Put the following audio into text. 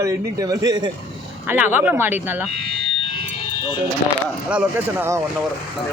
Ending ಟೈಮಲ್ಲಿ. ಅಲ್ಲ, ಅವಾಗಲೂ ಮಾಡಿದ್ನಲ್ಲ. ಅಲ್ಲ, ಲೊಕೇಶನ್ ಹಾಂ, 1 ಅವರ್.